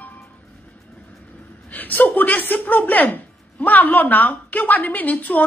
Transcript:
So kò dé sí problem, máa lọ náà. Kí wá ní mí ní two.